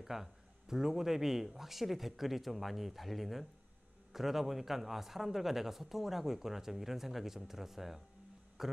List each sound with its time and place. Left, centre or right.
0.0 s a man's voice: centre